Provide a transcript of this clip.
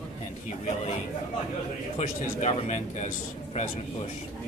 And he really pushed his government, as President Bush.